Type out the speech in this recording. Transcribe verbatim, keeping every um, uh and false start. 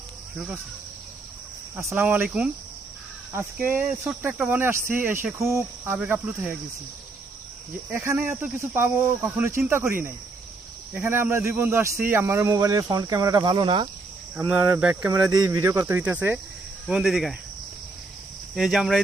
শুরু করছি। আসসালামু আলাইকুম। আজকে ছোট্ট একটা বনে আসছি, এসে খুব আবেগ আপ্লুত হয়ে গেছি যে এখানে এত কিছু পাবো কখনো চিন্তা করি নাই। এখানে আমরা দুই বন্ধু আসছি। আমার মোবাইলের ফ্রন্ট ক্যামেরাটা ভালো না, আমার ব্যাক ক্যামেরা দিয়ে ভিডিও করতে হইতেছে। বন্ধু দিকে এই যে আমরা।